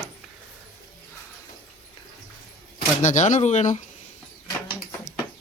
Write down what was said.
પદના જવાનું રૂવેણો.